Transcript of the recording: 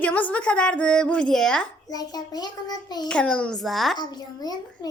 Videomuz bu kadardı. Bu videoya like atmayı unutmayın. Kanalımıza abone olmayı unutmayın.